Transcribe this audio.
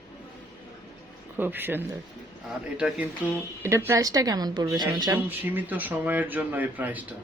খুব সুন্দর। আর এটা কিন্তু এটা প্রাইসটা কেমন পড়বে সুমন সাহেব? একদম সীমিত সময়ের জন্য এই প্রাইসটা।